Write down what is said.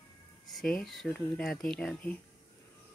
से शुरू। राधे राधे।